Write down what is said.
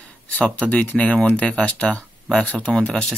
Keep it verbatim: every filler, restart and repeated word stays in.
সপ্তাহ দুই তিনেকের মধ্যে কাজটা বা এক সপ্তাহের মধ্যে কাজটা।